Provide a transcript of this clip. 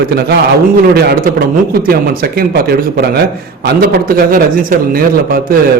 பார்த்தீங்கன்னாக்கா அவங்களுடைய அடுத்த படம் மூக்குத்தி அம்மன் செகண்ட் பார்ட் எடுக்க போகிறாங்க. அந்த படத்துக்காக ரஜினி சார் நேரில் பார்த்து